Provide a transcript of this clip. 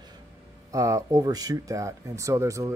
overshoot that. And so there's a